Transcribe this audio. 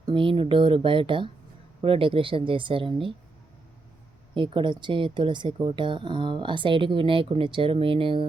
Main door బయట కూడా decoration చేశారండి. ఇక్కడ వచ్చి తులసి కోట, ఆ సైడ్కి వినాయకుడిని ఇచ్చారు. మెయిన్.